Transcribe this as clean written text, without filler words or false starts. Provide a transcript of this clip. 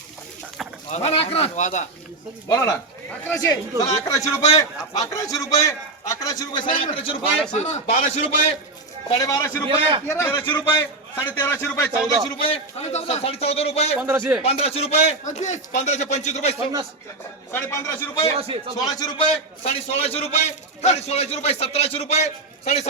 मला 11. बोला ना. 1100. चला, 1100 रुपये, 1100 रुपये, 1100 रुपये, 1150 रुपये, 1200 रुपये, 1250 रुपये, 1300 रुपये, 1350 रुपये, 1400 रुपये, 14.5 रुपये, 1500. 1500 रुपये, 1525 रुपये, 1550 रुपये, 1600 रुपये, 1650 रुपये, 1650 रुपये, 1700 रुपये, साडे.